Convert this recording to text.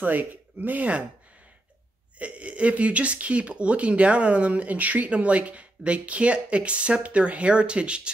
Like, man, if you just keep looking down on them and treating them like they can't accept their heritage.